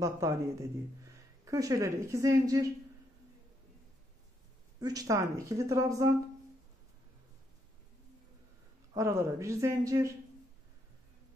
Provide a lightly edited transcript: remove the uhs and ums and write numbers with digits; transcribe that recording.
Battaniye dediği. Köşeleri 2 zincir, 3 tane ikili trabzan, aralara bir zincir.